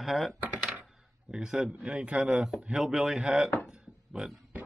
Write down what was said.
Hat. Like I said, any kind of hillbilly hat, but